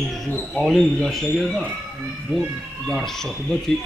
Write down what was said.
Олим гузаштагида бо дар суҳбати.